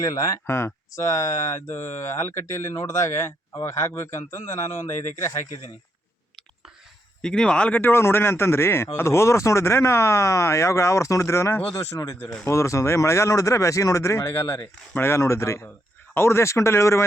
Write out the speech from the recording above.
ಇಲ್ಲ. ಸೊ ಇದು ಆಲ್ಕಟ್ಟಿಯಲ್ಲಿ ನೋಡಿದಾಗ ಅವಾಗ ಹಾಕ್ಬೇಕಂತಂದು ನಾನು ಒಂದು 5 ಎಕರೆ ಹಾಕಿದ್ದೀನಿ. ಈಗ ನೀವು ಆಲ್ಗಟ್ಟಿ ಒಳಗೆ ನೋಡೇನಿ ಅಂತಂದ್ರಿ, ಅದು ಹೋದ ವರ್ಷ ನೋಡಿದ್ರೆ ನಾ ಯಾವ ಯಾವ ವರ್ಷ ನೋಡಿದ್ರಿ ಅದನ್ನ? ಹೋದ ವರ್ಷ ನೋಡಿದ್ರಿ ಅದು. ಹೋದ ವರ್ಷ ನೋಡಿದ್ರಿ. ಮಳೆಗಾಲ ನೋಡಿದ್ರೆ, ಬ್ಯಾಸಿಗೆ ನೋಡಿದ್ರಿ? ಮಳೆಗಾಲ ರೀ. ಮಳೆಗಾಲ ನೋಡಿದ್ರಿ. ಹೌದೌದು. ಅವ್ರದ್ದು ಎಷ್ಟು ಕ್ವಿಂಟಲ್ ಇಳುವರಿ?